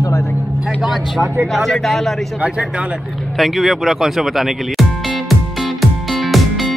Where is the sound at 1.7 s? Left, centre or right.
Centre.